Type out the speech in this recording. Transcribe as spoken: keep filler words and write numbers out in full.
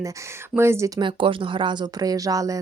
Ми з дітьми кожного разу приїжджали.